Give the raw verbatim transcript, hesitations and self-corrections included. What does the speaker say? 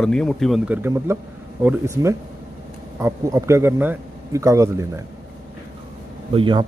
करनी है मुट्ठी बंद करके मतलब। और इसमें आपको अब क्या करना है, ये कागज़ लेना है। तो यहाँ।